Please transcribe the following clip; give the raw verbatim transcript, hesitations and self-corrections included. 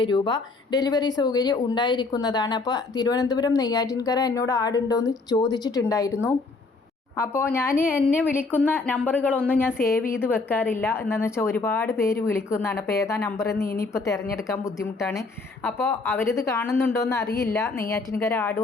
രൂപ. ഡെലിവറി സൗകര്യം ഉണ്ടായിരിക്കുന്നതാണ്. അപ്പോൾ തിരുവനന്തപുരം നെയ്യാറ്റിൻകര എന്നോട് ആടുണ്ടോയെന്ന് ചോദിച്ചിട്ടുണ്ടായിരുന്നു. അപ്പോൾ ഞാൻ എന്നെ വിളിക്കുന്ന നമ്പറുകളൊന്നും ഞാൻ സേവ് ചെയ്ത് വെക്കാറില്ല. എന്താണെന്ന് വെച്ചാൽ ഒരുപാട് പേര് വിളിക്കുന്നതാണ്. അപ്പോൾ ഏതാ നമ്പറെന്ന് ഇനിയിപ്പോൾ തിരഞ്ഞെടുക്കാൻ ബുദ്ധിമുട്ടാണ്. അപ്പോൾ അവരിത് കാണുന്നുണ്ടോയെന്ന് അറിയില്ല. നെയ്യാറ്റിൻകര ആട്.